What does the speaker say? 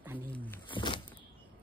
Tanim.